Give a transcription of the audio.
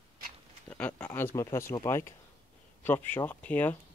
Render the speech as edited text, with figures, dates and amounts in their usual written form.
As my personal bike. Drop shock here.